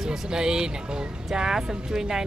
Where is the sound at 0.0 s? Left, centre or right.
Centre.